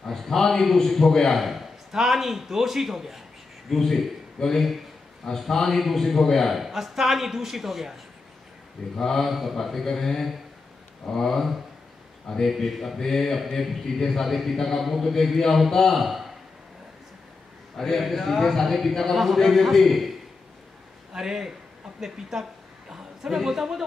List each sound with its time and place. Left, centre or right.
0.0 s speech: centre
3.6 s speech: centre
6.5 s speech: centre
8.9 s speech: centre
16.0 s a sound: centre
17.7 s speech: centre
21.1 s a man's voice: centre